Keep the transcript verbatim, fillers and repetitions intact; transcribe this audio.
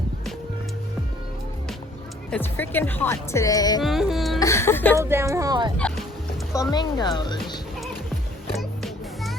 It's freaking hot today. Mm-hmm. So damn hot. Flamingos.